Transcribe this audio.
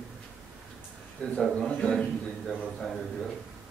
དེ་ཚར་སོང་ན་ད་ཤིན་ཏུ་ཡིན་ཀྱང་བློ་བཟང་ཡོད་ཡོད།